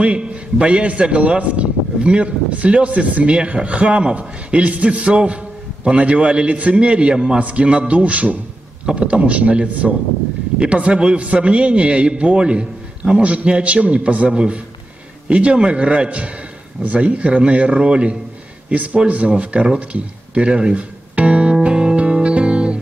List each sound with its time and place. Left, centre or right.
0.0 s a man's voice: right
13.2 s a man's voice: right
21.6 s music: right